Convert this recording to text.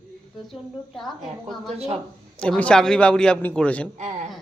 প্রচণ্ড টাফ এবং এখন তো আমাদের সব এমনি চাকরি বাকরি আপনি করেছেন? হ্যাঁ।